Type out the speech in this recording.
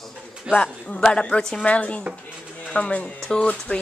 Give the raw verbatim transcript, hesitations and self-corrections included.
But, but approximately, how many? Two, three.